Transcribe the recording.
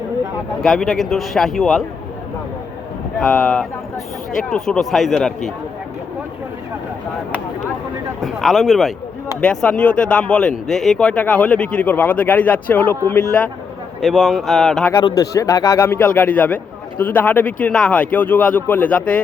গাভীটা কিন্তু শাহিওয়াল, একটু ছোটো সাইজের আর কি। আলমগীর ভাই, বেচার নিয়তে দাম বলেন যে এই কয় টাকা হলে বিক্রি করবো। আমাদের গাড়ি যাচ্ছে হলো কুমিল্লা এবং ঢাকার উদ্দেশ্যে। ঢাকা আগামীকাল গাড়ি যাবে। তো যদি হাটে বিক্রি না হয়, কেউ যোগাযোগ করলে যাতে।